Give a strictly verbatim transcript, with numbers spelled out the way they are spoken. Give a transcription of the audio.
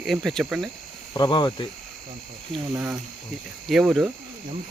ఏం పేరు చెప్పండి? ప్రభావతి. అవునా? ఏ ఊరు?